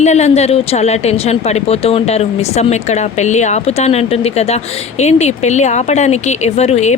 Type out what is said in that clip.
పిల్లలందరూ చాలా టెన్షన్ పడిపోతూ ఉంటారు. మిస్సమ్మ ఎక్కడ, పెళ్ళి ఆపుతానంటుంది కదా, ఏంటి పెళ్ళి ఆపడానికి ఎవరు ఏ